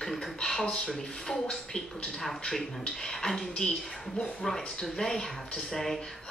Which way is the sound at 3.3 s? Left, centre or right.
Centre.